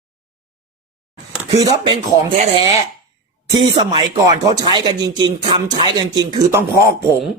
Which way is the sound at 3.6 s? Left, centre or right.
Centre.